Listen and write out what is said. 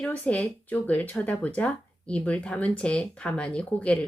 히로세 쪽을 쳐다보자 입을 다문 채 가만히 고개를